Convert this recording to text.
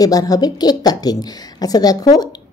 এবার হবে cake cutting. আচ্ছা দেখো,